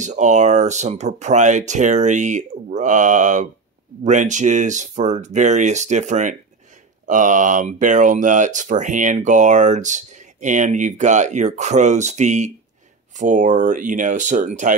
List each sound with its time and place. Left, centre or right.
0.0 s speech: right